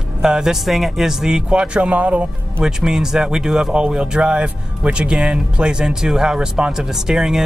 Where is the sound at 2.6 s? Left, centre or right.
Centre.